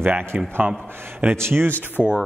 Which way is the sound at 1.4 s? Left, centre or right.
Right.